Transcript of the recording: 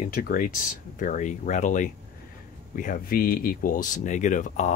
Integrates very readily. We have V equals negative